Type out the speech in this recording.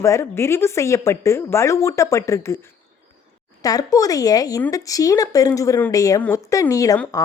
விரிவு செய்யப்பட்டு வலுவூட்டப்பட்டிருக்கு. தற்போதைய இந்த சீன பெருஞ்சுவரினுடைய மொத்த நீளம்.